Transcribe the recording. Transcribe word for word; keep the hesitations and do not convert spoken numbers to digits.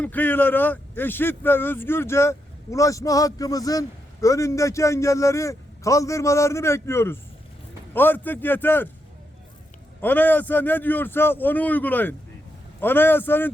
Kıyılara eşit ve özgürce ulaşma hakkımızın önündeki engelleri kaldırmalarını bekliyoruz. Artık yeter. Anayasa ne diyorsa onu uygulayın. Anayasanın